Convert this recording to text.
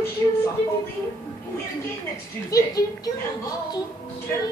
Shield Softball League? We have a game next Tuesday. Hello?